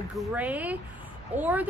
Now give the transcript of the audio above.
Gray or the